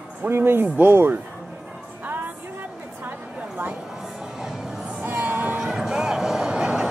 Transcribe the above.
What do you mean you bored? You're having the time of your life. And.